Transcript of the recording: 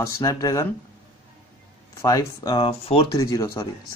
Snapdragon 5430, sorry.